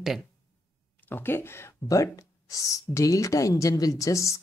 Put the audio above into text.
10. Okay, but Delta engine will just